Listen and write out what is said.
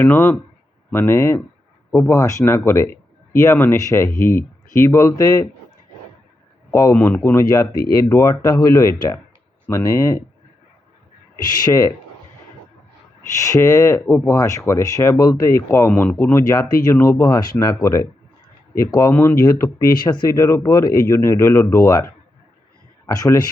যেন মানে উপহাস না করে। ইয়া মানে সে, হি, হি বলতে কওমন কোনো জাতি, এই ডোয়ারটা হইল এটা, মানে সে, সে উপহাস করে, সে বলতে এই কমন কোনো জাতি যেন উপহাস না করে। এই কমন যেহেতু পেশ আছে এটার উপর, এই জন্য এটা হলো ডোয়ার। আসলে।